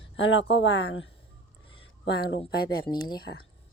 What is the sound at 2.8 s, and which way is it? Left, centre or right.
Speech, centre.